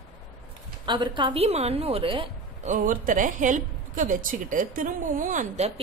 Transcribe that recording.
அவர் கவிமான்னு ஒருத்தரை ஹெல்ப்க்கு வச்சுக்கிட்டு திரும்பவும் அந்த